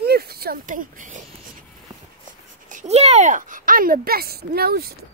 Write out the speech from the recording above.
Sniff something. Yeah, I'm the best nose.